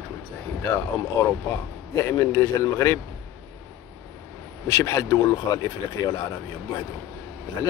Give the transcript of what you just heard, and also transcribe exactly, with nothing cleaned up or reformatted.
المتحدة ام أوروبا. دائما اللي جا المغرب ماشي بحال الدول الأخرى الافريقية والعربية بوحدهم. علاش؟